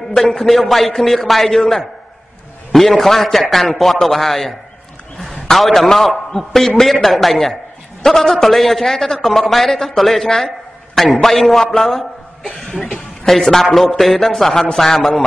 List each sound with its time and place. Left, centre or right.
0.2 s a man's voice: centre
12.4 s cough: left
13.2 s a man's voice: centre